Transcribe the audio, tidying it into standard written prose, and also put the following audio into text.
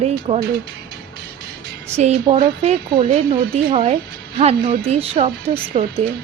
গলে। সেই বরফে গলে নদী হয়, আর নদীর শব্দ স্রোতে।